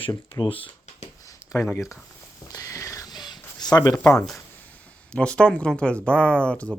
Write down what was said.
8+. Fajna gierka. Cyberpunk. No z tą grą to jest bardzo,